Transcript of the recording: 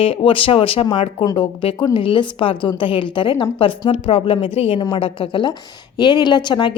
ವರ್ಷ ವರ್ಷ ಮಾಡ್ಕೊಂಡು ಹೋಗಬೇಕು, ನಿಲ್ಲಿಸಬಾರ್ದು ಅಂತ ಹೇಳ್ತಾರೆ. ನಮ್ಮ ಪರ್ಸ್ನಲ್ ಪ್ರಾಬ್ಲಮ್ ಇದ್ದರೆ ಏನು ಮಾಡೋಕ್ಕಾಗಲ್ಲ. ಏನಿಲ್ಲ, ಚೆನ್ನಾಗಿ.